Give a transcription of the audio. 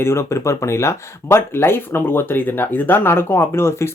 கூட ப்ரிப்பேர் பண்ணிடலாம். But life நம்மளுக்கு ஒருத்தர் இதுதான் நடக்கும் அப்படின்னு ஒரு ஃபிக்ஸ்.